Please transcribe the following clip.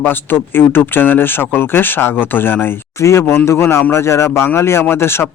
বাস্তব ইউটিউব চ্যানেলে সকলকে স্বাগত জানাই। প্রিয় বন্ধুগণ, আমরা যারা বাঙালি, আমাদের সব